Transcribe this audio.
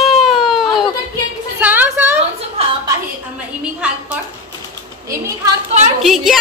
চাওঁ চাওঁ। ইমিক হাগ কৰ, ইমিক হাগ কৰ। কি কি?